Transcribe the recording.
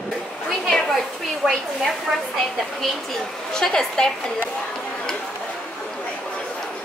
We have a three way to make first step the painting, second step and.